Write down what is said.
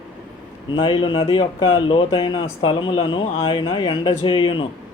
Nile నది యొక్క లోతైన స్థలములను ఆయన ఎండజేయును.